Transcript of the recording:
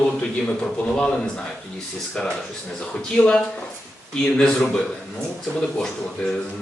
Тоді ми пропонували, не знаю, тоді сільська рада щось не захотіла і не зробили. Ну, це буде коштувати.